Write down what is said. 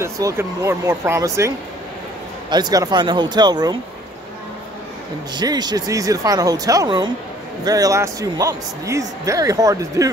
It's looking more and more promising. I just got to find a hotel room. And geesh, it's easy to find a hotel room the very last few months. It's very hard to do.